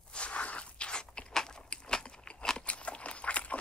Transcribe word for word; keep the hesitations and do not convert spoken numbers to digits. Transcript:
(no speech)